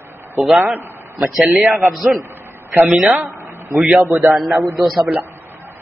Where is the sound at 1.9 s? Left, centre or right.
Centre.